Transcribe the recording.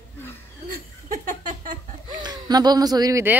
No podemos subir video.